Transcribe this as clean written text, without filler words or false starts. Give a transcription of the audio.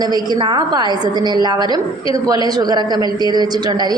വെക്കുന്ന ആ പായസത്തിന് എല്ലാവരും ഇതുപോലെ ഷുഗറൊക്കെ മെൽറ്റ് ചെയ്ത് വെച്ചിട്ടുണ്ടായിരിക്കും.